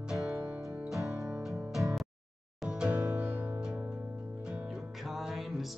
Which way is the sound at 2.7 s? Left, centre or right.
Centre.